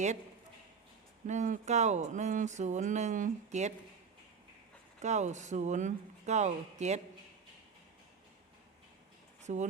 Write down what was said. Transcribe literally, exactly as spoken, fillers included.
จ็ด หนึ่งเก้าหนึ่งศูนย์หนึ่งเจ็ด เก้าศูนย์เก้าเจ็ด ศูนย์